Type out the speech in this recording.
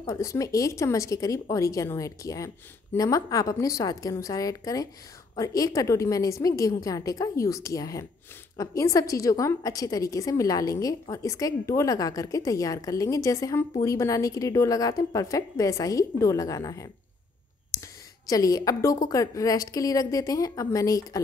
और उसमें 1 चम्मच के करीब ऑरिगेनो ऐड किया है। नमक आप अपने स्वाद के अनुसार ऐड करें और 1 कटोरी मैंने इसमें गेहूं के आटे का यूज़ किया है। अब इन सब चीज़ों को हम अच्छे तरीके से मिला लेंगे और इसका एक डो लगा करके तैयार कर लेंगे। जैसे हम पूरी बनाने के लिए डो लगाते हैं, परफेक्ट वैसा ही डो लगाना है। चलिए अब डो को रेस्ट के लिए रख देते हैं। अब मैंने एक